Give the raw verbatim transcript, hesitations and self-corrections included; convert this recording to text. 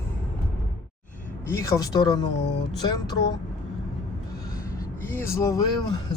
Їхав в сторону центру і зловив.